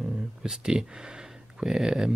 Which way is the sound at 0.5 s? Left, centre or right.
Centre.